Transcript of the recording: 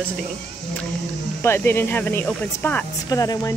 But they didn't have any open spots. But then I went